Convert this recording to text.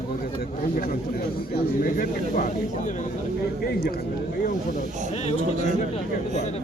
এই যে কাঞ্চনজঙ্ঘা, মেঘের একটু আগে, এই যেখানে এই অংশটা মেঘের থেকে একটু আগে।